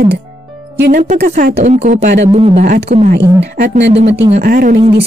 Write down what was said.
Yun ang pagkakataon ko para bumaba at kumain at na dumating ang araw na hindi.